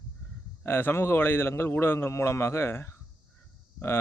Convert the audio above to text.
சமூக வலைதளங்கள், ஊடகங்கள் மூலமாக.